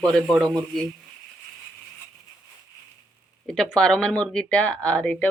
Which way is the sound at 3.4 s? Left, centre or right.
Centre.